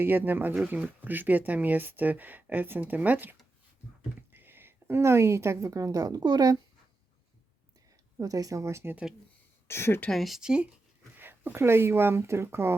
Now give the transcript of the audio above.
Jednym a drugim grzbietem jest centymetr. No i tak wygląda od góry. Tutaj są właśnie te trzy części. Okleiłam tylko.